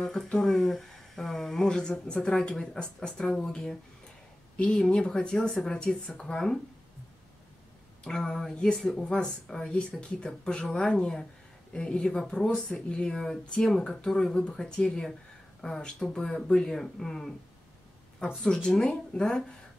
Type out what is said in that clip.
которые может затрагивать астрология. И мне бы хотелось обратиться к вам, если у вас есть какие-то пожелания или вопросы, или темы, которые вы бы хотели, чтобы были обсуждены, да,